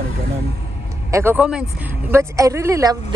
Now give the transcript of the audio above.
Anaitwa nani? Eka comments. But I really loved.